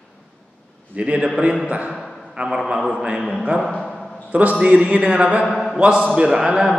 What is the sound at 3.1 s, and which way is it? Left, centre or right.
A man's voice, right.